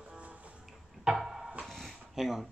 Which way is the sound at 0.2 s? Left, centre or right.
Right.